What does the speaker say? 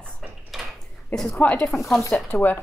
This is quite a different concept to working.